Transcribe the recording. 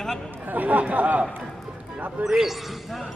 ครับ นับด้วยดิ